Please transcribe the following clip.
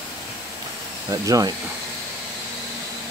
That joint.